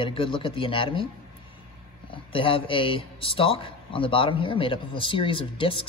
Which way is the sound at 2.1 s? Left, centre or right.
Left.